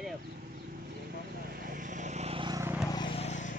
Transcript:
Đều.